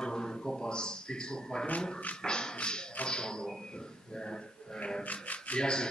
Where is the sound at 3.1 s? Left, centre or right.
Centre.